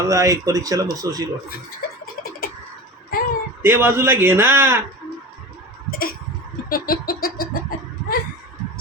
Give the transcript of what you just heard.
मला एक परीक्षेला बसवशील वाटतं. ते बाजूला घे ना.